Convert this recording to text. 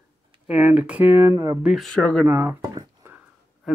And a can of beef stroganoff.